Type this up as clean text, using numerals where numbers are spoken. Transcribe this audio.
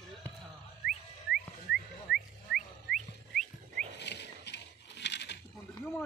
हाँ।